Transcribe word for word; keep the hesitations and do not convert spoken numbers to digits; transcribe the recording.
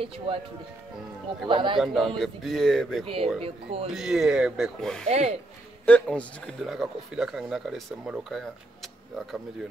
Ekiwatule. Ewa muganda wange Bebe Cool. Bebe Cool. Eh, onzijukidde n'akakofiira kange nakalese emmotoka ya akamiliyoni.